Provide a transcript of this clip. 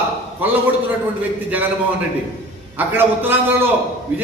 కొల్లగొడుతున్నటువంటి వ్యక్తి జగన్మోహన్ రెడ్డి. అక్కడ ఉత్తరాంధ్రలో.